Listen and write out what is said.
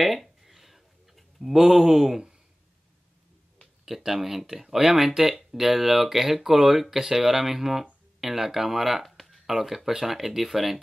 Boom. Aquí está, mi gente. Obviamente, de lo que es el color que se ve ahora mismo en la cámara a lo que es persona es diferente.